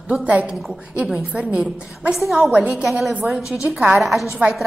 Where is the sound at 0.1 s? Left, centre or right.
Centre.